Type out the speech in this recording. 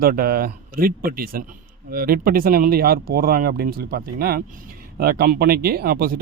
That writ petition. Writ பெட்டிஷனை வந்து யார் போடுறாங்க அப்படின்னு சொல்லி பார்த்தீங்கன்னா, கம்பெனிக்கு ஆப்போசிட்டாக.